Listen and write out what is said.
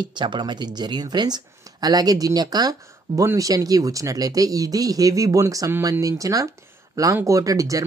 చెప్పడం అయితే జరిగింది ఫ్రెండ్స్. అలాగే దీని యొక్క బోన్ విషయానికి వచ్చినట్లయితే ఇది హెవీ బోన్కి సంబంధించిన లాంగ్ కోటెడ్.